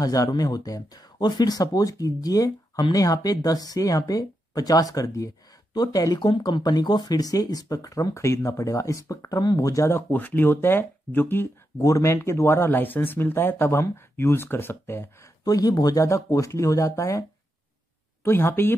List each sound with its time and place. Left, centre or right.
0.0 s speech: left
5.8 s speech: left
9.9 s speech: left
11.8 s speech: left
15.4 s speech: left
16.0 s speech: left
18.2 s speech: left